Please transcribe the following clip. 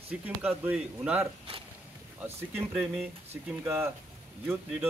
सिक्किमका दुई होनहार सिक्किम प्रेमी, सिक्किमका युथ लिडर।